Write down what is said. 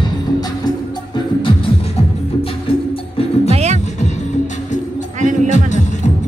భయ్యా ఆయన పిలవమనరా.